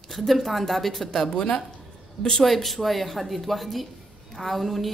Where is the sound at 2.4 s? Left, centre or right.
Centre.